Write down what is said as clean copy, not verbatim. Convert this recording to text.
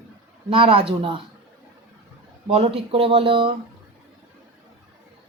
না রাজু না, বলো ঠিক করে বলো।